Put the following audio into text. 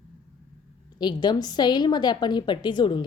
एकदम सैलमध्ये आपण ही पट्टी जोडून.